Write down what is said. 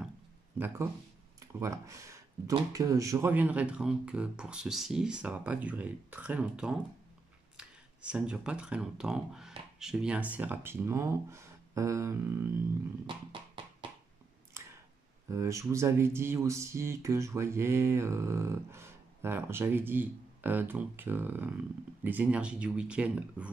D'accord? Voilà. Donc, je reviendrai donc pour ceci. Ça ne va pas durer très longtemps. Ça ne dure pas très longtemps. Je viens assez rapidement. Je vous avais dit aussi que je voyais... Alors, j'avais dit donc les énergies du week-end.